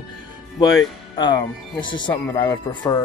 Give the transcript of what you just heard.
But this is something that I would prefer.